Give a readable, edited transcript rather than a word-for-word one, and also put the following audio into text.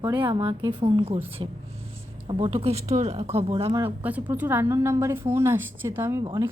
পরে আমাকে ফোন করছে বটকেষ্টর খবর। আমার কাছে প্রচুর আননোন নাম্বারে ফোন আসছে, তো আমি অনেক।